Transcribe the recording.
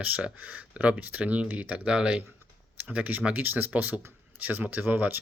Jeszcze robić treningi i tak dalej. W jakiś magiczny sposób się zmotywować.